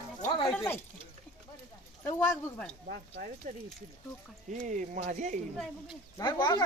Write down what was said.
वाघ आहे ते. वाघ बघ बाळा. ही माझी आहे. नाही, वाघ.